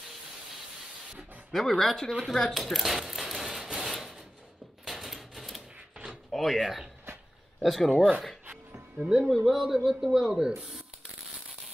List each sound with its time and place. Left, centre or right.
1.5 s speech: centre
2.5 s a sound: centre
6.3 s speech: centre
8.9 s speech: centre
9.2 s speech: centre